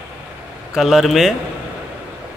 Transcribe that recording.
Colour में।